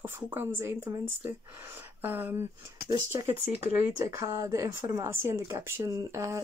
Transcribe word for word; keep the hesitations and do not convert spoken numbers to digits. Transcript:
Of goed kan zijn tenminste. Um, dus check het zeker uit. Ik ga de informatie in de caption uh,